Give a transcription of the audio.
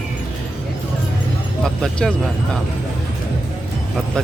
Patlatacağız mı? Tamam. Patlat.